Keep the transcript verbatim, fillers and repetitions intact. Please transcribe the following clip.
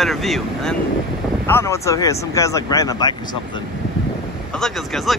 Better view. And then I don't know what's over here. Some guy's like riding a bike or something. But look at this guys. Look.